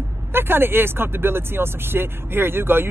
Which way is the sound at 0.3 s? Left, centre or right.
Right.